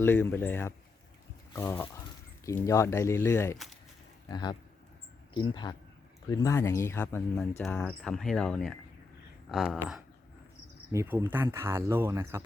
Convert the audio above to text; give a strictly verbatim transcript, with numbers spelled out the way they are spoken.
ลืมไปเลยครับ ก็ กินยอดได้เรื่อยๆ นะครับ กินผักพื้นบ้านอย่างนี้ครับ มันมันจะทำให้เราเนี่ย มีภูมิต้านทานโรคนะครับ